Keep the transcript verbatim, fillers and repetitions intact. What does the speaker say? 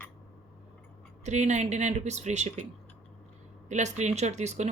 Three ninety nine rupees free shipping. ఇలా screen shot తీసుకొని.